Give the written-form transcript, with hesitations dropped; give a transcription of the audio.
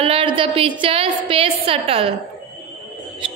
Colour the picture space shuttle.